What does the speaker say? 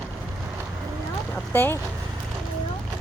어때?